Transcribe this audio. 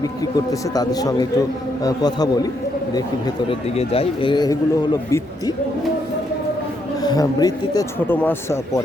বিক্রি করতেছে তাদের সঙ্গে একটু কথা বলি, দেখি ভেতরের দিকে যাই। এগুলো হলো বৃত্তি। হ্যাঁ, বৃত্তিতে ছোট মাছ পড়ে।